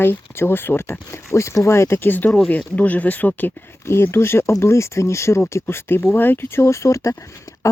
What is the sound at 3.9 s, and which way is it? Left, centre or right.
Speech, left.